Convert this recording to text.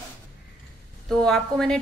तो आपको मैंने